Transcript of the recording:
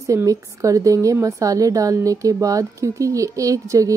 से मिक्स कर देंगे मसाले डालने के बाद, क्योंकि ये एक जगह।